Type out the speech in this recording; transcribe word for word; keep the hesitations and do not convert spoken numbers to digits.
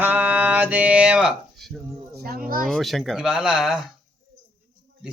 మహాదేవ. ఓ శంకర. ఇవాళ.